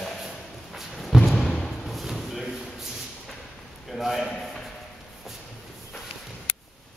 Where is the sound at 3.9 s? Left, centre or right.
Centre.